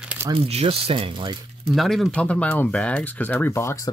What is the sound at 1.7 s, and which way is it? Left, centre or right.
Speech, centre.